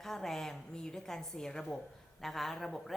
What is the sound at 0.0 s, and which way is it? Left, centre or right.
A woman's voice, centre.